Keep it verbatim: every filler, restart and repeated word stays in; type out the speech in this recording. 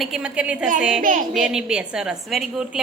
કિંમત કેટલી થશે? બે ની બે. સરસ, વેરી ગુડ.